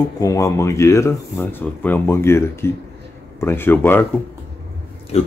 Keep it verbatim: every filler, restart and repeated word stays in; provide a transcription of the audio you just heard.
Com a mangueira, né? Você põe a mangueira aqui para encher o barco. Eu